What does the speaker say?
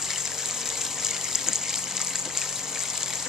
(no speech)